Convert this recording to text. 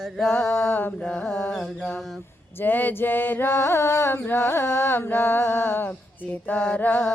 Ram Ram Ram, Jai Jai Ram Ram Ram Sita.